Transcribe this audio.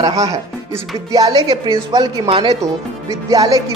रहा है। इस विद्यालय के प्रिंसिपल की माने तो विद्यालय की।